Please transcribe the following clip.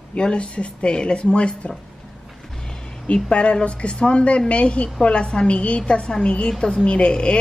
Yo les muestro. Y para los que son de México, las amiguitas, amiguitos, mire,